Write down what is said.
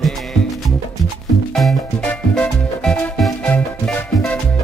(no speech)